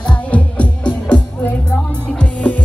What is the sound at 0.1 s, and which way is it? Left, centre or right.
Music, left.